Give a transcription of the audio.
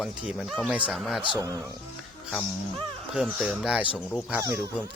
บางทีมันก็ไม่สามารถส่งคำเพิ่มเติมได้ ส่งรูปภาพให้ดูเพิ่มเติม